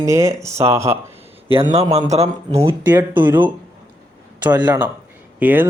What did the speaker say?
സാഹ എന്ന മന്ത്രം 108 ഉരു ചൊല്ലണം. ഏത്